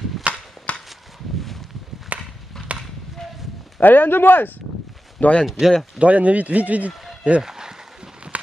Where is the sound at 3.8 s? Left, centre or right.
Left.